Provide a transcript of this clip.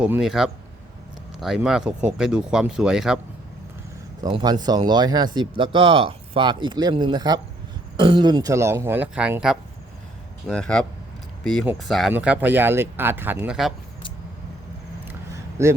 ผมนี่ครับ ไตรมาส66ให้ดูความสวยครับ 2,250 แล้วก็ฝากอีกเล่มหนึ่งนะครับ รุ่นฉลองหอระฆังครับ นะครับ ปี 63 นะครับพญาเหล็กอาถรรพ์นะครับ เล่ม